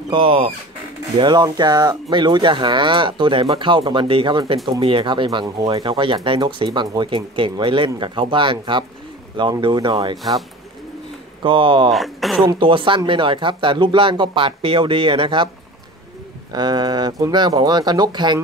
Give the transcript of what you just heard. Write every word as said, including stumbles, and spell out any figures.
ก็ เดี๋ยวลองจะไม่รู้จะหาตัวไหนมาเข้ากับมันดีครับมันเป็นตัวเมียครับไอ้หมั่งฮวยเขาก็อยากได้นกสีหมั่งฮวยเก่งๆไว้เล่นกับเขาบ้างครับ ลองดูหน่อยครับ ก็ ช่วงตัวสั้นไปหน่อยครับแต่รูปร่างก็ปาดเปรียวดีนะครับ คุณแม่บอกว่าก็นกแข่ง